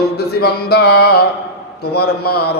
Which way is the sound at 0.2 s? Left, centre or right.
Left.